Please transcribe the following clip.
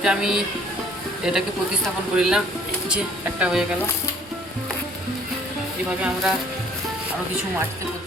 আমি এটাকে প্রতিস্থাপন করে নিলাম, এই যে একটা হয়ে গেল। এইভাবে আমরা আরও কিছু মাটিতে।